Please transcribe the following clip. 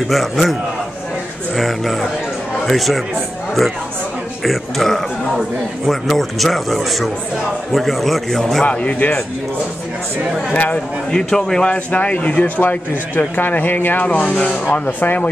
About noon. And he said that it went north and south of us, so we got lucky on that. Wow, you did. Now, you told me last night you just like to kind of hang out on the family.